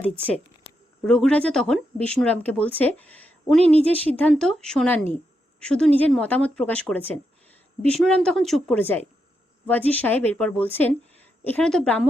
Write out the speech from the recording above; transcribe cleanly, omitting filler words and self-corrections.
দিচ্ছে। রঘুরাজা তখন বিষ্ণুরামকে বলছে, উনি নিজের সিদ্ধান্ত শোনাননি, শুধু নিজের মতামত প্রকাশ করেছেন। বিষ্ণুরাম তখন চুপ করে যায়। ওয়াজির সাহেব এরপর বলছেন, এখানে তো ব্রাহ্মণ।